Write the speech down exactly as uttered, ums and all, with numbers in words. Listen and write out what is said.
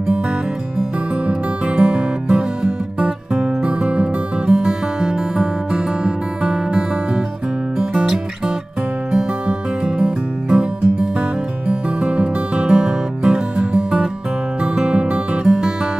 (no speech)